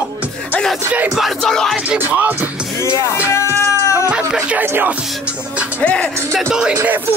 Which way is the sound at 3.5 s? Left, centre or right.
Left.